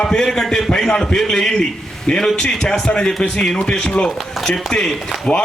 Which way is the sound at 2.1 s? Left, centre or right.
Left.